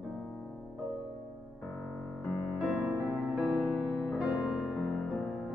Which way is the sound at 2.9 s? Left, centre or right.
Right.